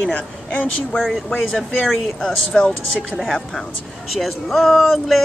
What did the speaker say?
And she weighs a very svelte 6.5 pounds. She has long legs.